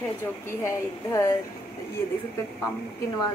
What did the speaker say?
है जो कि है इधर, ये देख सकते हैं पम्पकिन वाला।